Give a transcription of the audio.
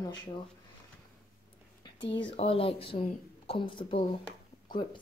Not sure. These are like some comfortable grip.